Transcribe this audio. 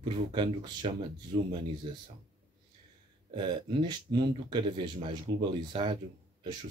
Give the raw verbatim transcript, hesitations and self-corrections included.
Provocando o que se chama desumanização. Uh, neste mundo cada vez mais globalizado, as